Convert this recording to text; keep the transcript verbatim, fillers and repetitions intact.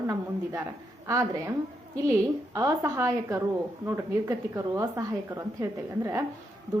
ನಮ್ಮ ಮುಂದಿದ್ದಾರೆ. ಆದರೆ ಇಲ್ಲಿ ಅಸಹಾಯಕರು ನೋಡ್ರಿ, ನಿರ್ಗತಿಕರು, ಅಸಹಾಯಕರು ಅಂತ ಹೇಳ್ತೇವೆ. ಅಂದ್ರೆ.